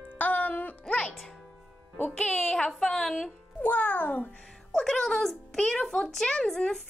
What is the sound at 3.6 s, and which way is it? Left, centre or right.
Speech, left.